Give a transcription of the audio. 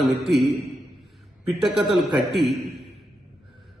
ఎత్తి పిట్టకథలు కట్టి.